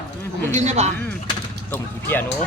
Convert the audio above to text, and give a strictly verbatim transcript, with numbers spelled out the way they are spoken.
ผมกินได้ปะ ต้มขี้เพี้ยหนู